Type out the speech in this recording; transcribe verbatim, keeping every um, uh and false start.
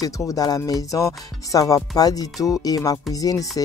Se trouve dans la maison, ça va pas du tout. Et ma cuisine, c'est